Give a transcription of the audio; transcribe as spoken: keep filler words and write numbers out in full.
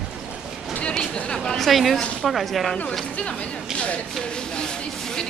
Sain just pagasi ära antud.